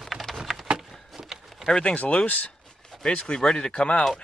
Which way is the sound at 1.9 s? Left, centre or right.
Left.